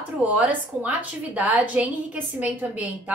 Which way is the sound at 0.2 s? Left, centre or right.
Right.